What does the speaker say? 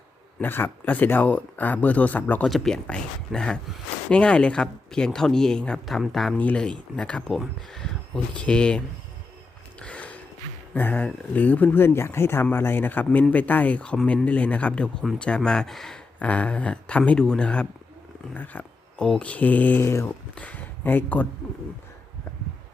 นะครับ แล้วเสร็จแล้วเบอร์โทรศัพท์เราก็จะเปลี่ยนไปนะฮะ ง่ายๆเลยครับ เพียงเท่านี้เองครับทำตามนี้เลยนะครับผม โอเค นะฮะหรือเพื่อนๆอยากให้ทำอะไรนะครับ เม้นไปใต้คอมเมนต์ได้เลยนะครับ เดี๋ยวผมจะมา ทำให้ดูนะครับ นะครับ โอเค ไงกด